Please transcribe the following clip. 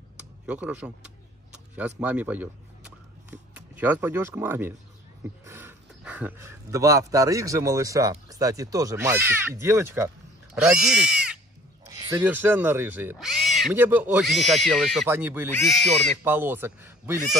Все хорошо. Сейчас к маме пойдешь. Сейчас пойдешь к маме. Два вторых же малыша, кстати, тоже мальчик и девочка, родились совершенно рыжие. Мне бы очень хотелось, чтобы они были без черных полосок, были.